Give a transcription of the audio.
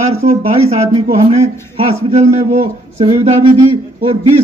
422 आदमी को हमने हॉस्पिटल में वो सुविधा भी दी और 20।